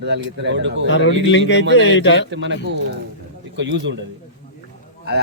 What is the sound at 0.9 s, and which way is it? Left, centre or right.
A man's voice, left.